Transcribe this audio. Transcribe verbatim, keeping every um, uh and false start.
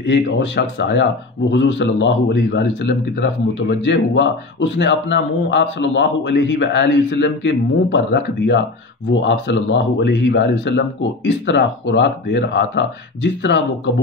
एक और शख्स आया, वो हुज़ूर सल्लल्लाहु अलैहि वसल्लम की तरफ मुतवज्जे हुआ। उसने अपना मुंह आप सल्लल्लाहु अलैहि वसल्लम के मुंह पर रख दिया। वो आप सल्लल्लाहु अलैहि वसल्लम को इस तरह खुराक दे रहा था जिस तरह वो कबूतर।